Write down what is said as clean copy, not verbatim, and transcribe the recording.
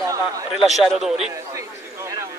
Non rilasciare odori.